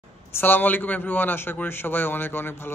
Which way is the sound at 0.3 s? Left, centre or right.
Left.